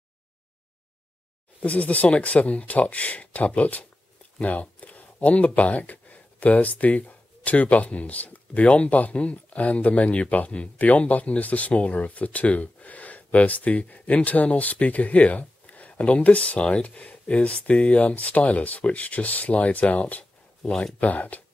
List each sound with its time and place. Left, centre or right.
1.6 s speech: left
20.6 s speech: centre
21.0 s speech: left